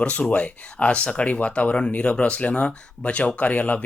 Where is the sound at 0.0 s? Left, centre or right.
Left.